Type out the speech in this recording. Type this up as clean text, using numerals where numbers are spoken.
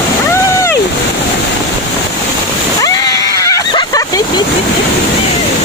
Ay! Ay!